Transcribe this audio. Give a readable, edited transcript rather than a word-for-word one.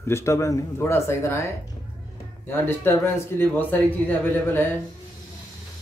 Disturbance नहीं। थोड़ा सा इधर आए, यहाँ डिस्टर्बेंस के लिए बहुत सारी चीज़ें अवेलेबल है।